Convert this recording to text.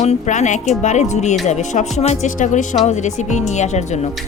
মন প্রাণ একেবারে জুড়িয়ে যাবে। সবসময় চেষ্টা করি সহজ রেসিপি নিয়ে আসার জন্য।